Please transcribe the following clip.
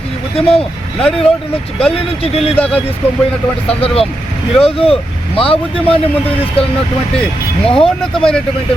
ఈ ఉద్యమం నడి రోడ్డు నుంచి గల్లీ నుంచి ఢిల్లీ దాకా తీసుకొని పోయినటువంటి సందర్భం. ఈరోజు మా ఉద్యమాన్ని ముందుకు తీసుకెళ్ళినటువంటి మహోన్నతమైనటువంటి.